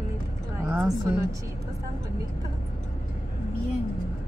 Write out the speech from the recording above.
Ah, sí. Colochitos tan bonitos. Bien.